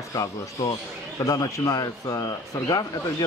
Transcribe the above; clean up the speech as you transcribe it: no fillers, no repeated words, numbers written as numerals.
Рассказываю, что когда начинается сарган, это где